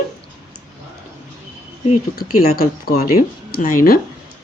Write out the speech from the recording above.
ఈ చుక్కకి ఇలా కలుపుకోవాలి లైన్.